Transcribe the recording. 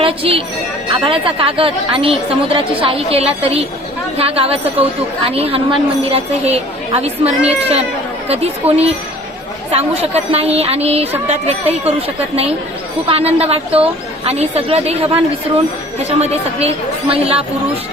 आभाळाचा कागद आणि समुद्राची शाही केला तरी ह्या गावाचं कौतुक आणि हनुमान मंदिराचं हे अविस्मरणीय क्षण कधीच कोणी सांगू शकत नाही आणि शब्दात व्यक्तही करू शकत नाही. खूप आनंद वाटतो आणि सगळं देहभान विसरून ह्याच्यामध्ये सगळे महिला, पुरुष.